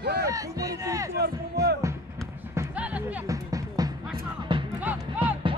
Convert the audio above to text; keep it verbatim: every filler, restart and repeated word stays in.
Bă, cum mă nu corpul, mă?